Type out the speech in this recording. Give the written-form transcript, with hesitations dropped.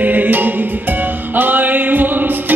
I want to.